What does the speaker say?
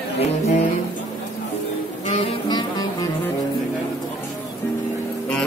(no speech)